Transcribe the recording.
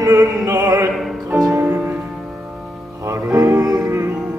날까지 하늘을.